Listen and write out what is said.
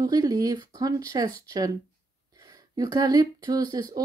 Relieve congestion. Eucalyptus is